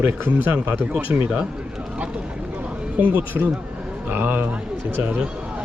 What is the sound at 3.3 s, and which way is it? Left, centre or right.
A man's voice, right.